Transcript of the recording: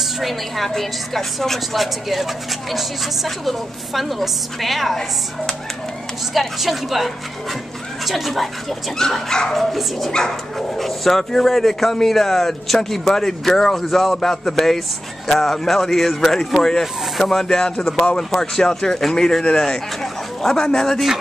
Extremely happy, and she's got so much love to give, and she's just such a little fun little spaz. And she's got a chunky butt. Chunky butt. You have a chunky butt. Yes, you do. So if you're ready to come meet a chunky-butted girl who's all about the bass, Melody is ready for you. Come on down to the Baldwin Park Shelter and meet her today. Bye-bye, Melody.